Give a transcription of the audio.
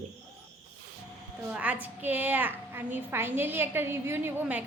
তো আজকে আমি ফাইনালি একটা রিভিউ নিব।